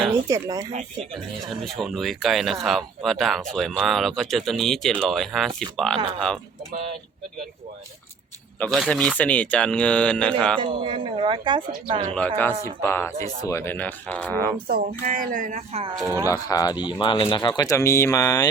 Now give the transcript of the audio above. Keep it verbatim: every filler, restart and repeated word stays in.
อันนี้เจ็ดร้อยห้าสิบ ให้ท่านผู้ชมดูใกล้ๆนะครับ ว่าด่างสวยมากแล้วก็เจอตัวนี้ เจ็ดร้อยห้าสิบ บาทนะครับ แล้วก็จะมีเสน่ห์จันเงินนะครับ เงินหนึ่งร้อยเก้าสิบบาท หนึ่งร้อยเก้าสิบ บาทที่สวยเลยนะครับ รวมส่งให้เลยนะคะ โอ้ราคาดีมากเลยนะครับ ก็จะมีไม้